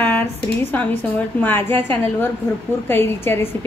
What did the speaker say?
श्री स्वामी समर्थ. माझ्या चॅनलवर भरपूर कैरीच्या रेसिपी.